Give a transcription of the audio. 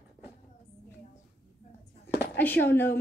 I show no